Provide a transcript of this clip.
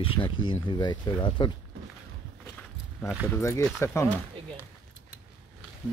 Is neki hüvelytől, látod? Látod az egészet, Anna? Igen.